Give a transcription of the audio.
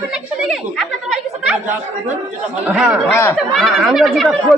হ্যাঁ, আমরা যেটা।